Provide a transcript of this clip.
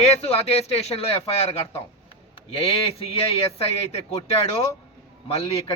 Case అదే స్టేషన్లో FIR కడతాం. ఏ సిఐ ఎస్ఐ అయితే కొట్టాడో మళ్ళీ ఇక్కడ.